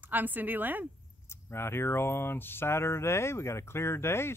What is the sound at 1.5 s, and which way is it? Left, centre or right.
Speech, left.